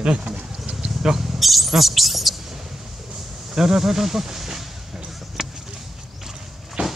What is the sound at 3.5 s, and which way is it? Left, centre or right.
Speech, centre.